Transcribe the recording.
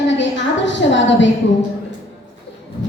ನಮಗೆ ಆದರ್ಶವಾಗಬೇಕು.